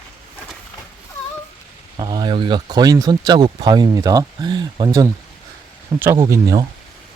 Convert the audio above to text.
아, 여기가 거인 손자국 바위입니다. 완전 손자국 있네요.